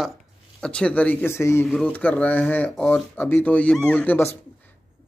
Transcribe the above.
अच्छे तरीके से ये ग्रोथ कर रहे हैं। और अभी तो ये बोलते हैं बस।